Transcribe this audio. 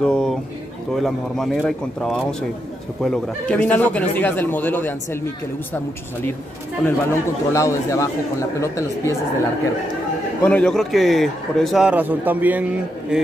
Todo de la mejor manera y con trabajo se puede lograr. Kevin, algo que nos digas del modelo de Anselmi, que le gusta mucho salir con el balón controlado desde abajo, con la pelota en los pies desde el arquero. Bueno, yo creo que por esa razón también.